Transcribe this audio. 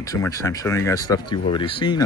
Too much time showing you guys stuff you've already seen.